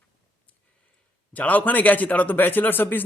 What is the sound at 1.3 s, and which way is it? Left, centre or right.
A man's voice, left.